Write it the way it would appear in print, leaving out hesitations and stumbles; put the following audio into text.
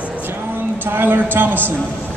John Tyler Thomason.